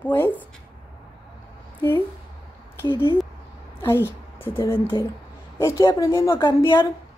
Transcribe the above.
Pues, ¿sí? ¿Querés? Ahí, se te ve entero. Estoy aprendiendo a cambiar.